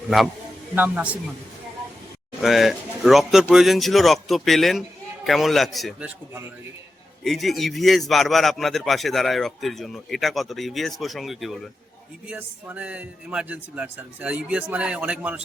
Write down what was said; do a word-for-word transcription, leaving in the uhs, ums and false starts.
নাম? নাম নাসির মালিক। আহ, রক্তের প্রয়োজন ছিল, রক্ত পেলেন, কেমন লাগছে? বেশ, খুব ভালো লাগে। এই যে ইভিএস বারবার আপনাদের পাশে দাঁড়ায় রক্তের জন্য, এটা কতটা? ইভিএস প্রসঙ্গে কি বলবেন? ইবিএস মানে emergency blood service, আর ইবিএস মানে অনেক মানুষ।